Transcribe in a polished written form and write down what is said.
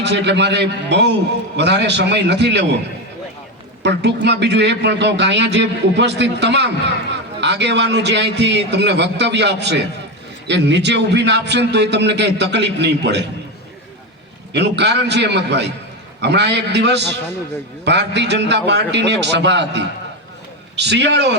છે એટલે મારે બહુ વધારે સમય નથી લેવો, પણ ટૂંકમાં બીજું એ પણ કહું કે અહીંયા જે ઉપસ્થિત તમામ આગેવાનો જે અહીંથી તમને વક્તવ્ય આપશે એ નીચે ઊભીને આપશે ને તો એ તમને ક્યાંય તકલીફ નહીં પડે. એનું કારણ છે હેમંતભાઈ, હમણાં એક દિવસ ભારતીય જનતા પાર્ટીની એક સભા હતી, શિયાળો.